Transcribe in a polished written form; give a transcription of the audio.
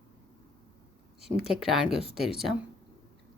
Şimdi tekrar göstereceğim.